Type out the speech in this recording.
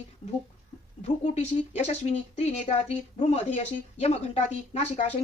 भ्रुकुटीशी यशस्विनी त्रिनेत्रा त्रि भ्रूमध्येयशी यमघंटाती नासिका.